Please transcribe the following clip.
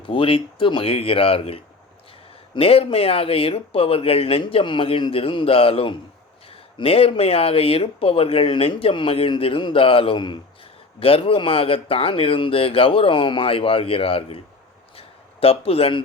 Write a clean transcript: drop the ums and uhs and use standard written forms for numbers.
பூரித்து மகிழ்கிறார்கள். நேர்மையாக இருப்பவர்கள் நெஞ்சம் மகிழ்ந்திருந்தாலும், நேர்மையாக இருப்பவர்கள் நெஞ்சம் மகிழ்ந்திருந்தாலும் கர்வமாகத்தான் இருந்து கௌரவமாய் வாழ்கிறார்கள். தப்பு.